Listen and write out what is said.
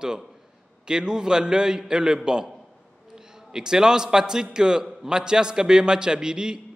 Qu'elle ouvre l'œil est le bon. Excellence Patrick Mathias Kabeyema Tshabidi.